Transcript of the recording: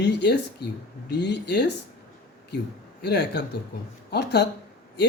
DSQ, DSQ এর একান্তর কোণ। অর্থাৎ।